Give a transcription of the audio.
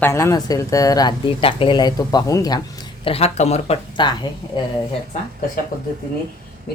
पाहिला नसेल तर आधी टाकलेला आहे, तो पाहून घ्या. तर हा कमरपट्टा आहे ह्याचा कशा पद्धतीने मी.